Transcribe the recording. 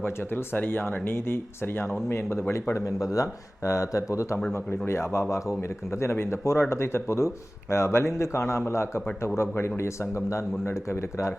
பட்சத்தில் சரியான நீதி, சரியான உண்மை என்பது வெளிப்படும் என்பதுதான் தற்போது தமிழ் மக்களினுடைய அவாவாகவும் இருக்கின்றது. எனவே இந்த போராட்டத்தை தற்போது வலிந்து காணாமலாக்கப்பட்ட உறவுகளினுடைய சங்கம் தான் முன்னெடுக்கவிருக்கிறார்கள்.